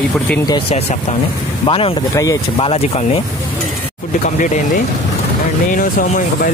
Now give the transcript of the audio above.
ఇప్పుడు తిని టేస్ట్ చేసి చెప్తామని. బాగానే ఉంటుంది, ట్రై చేయొచ్చు. బాలాజీ colony. Food complete అయింది. అండ్ నేను సోము ఇంకా.